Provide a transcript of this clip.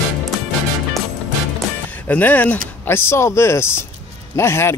And then I saw this, and I had to